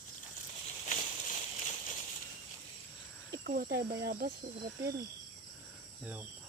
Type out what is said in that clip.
Ikuha tayo bayabas. Sarap yan eh. Hello.